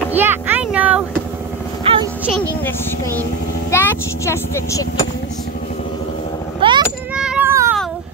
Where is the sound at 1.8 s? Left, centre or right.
Centre.